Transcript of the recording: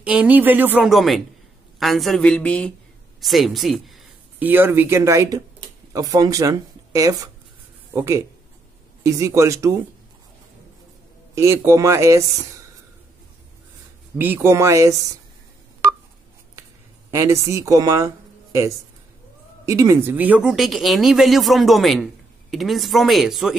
Any value from domain, answer will be same. See, here we can write a function f, okay, is equals to a comma s, b comma s and c comma s. It means we have to take any value from domain. It means from A. So